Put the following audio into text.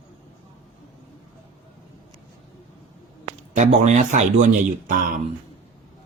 แต่บอกเลยนะสายด่วนอย่าหยุดตาม